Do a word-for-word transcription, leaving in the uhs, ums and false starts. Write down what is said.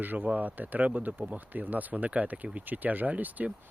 Виживати, треба допомогти. У нас виникає таке відчуття жалісті.